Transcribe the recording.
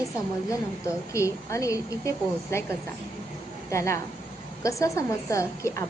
समजलं नव्हतं की अनिल इथे पोहोचलाय कसा? त्याला कसं समजतं की?